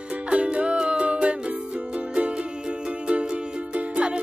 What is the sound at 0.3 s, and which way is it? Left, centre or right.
Music, right.